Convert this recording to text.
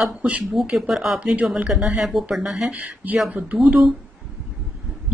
अब खुशबू के ऊपर आपने जो अमल करना है वो पढ़ना है या वदूदो।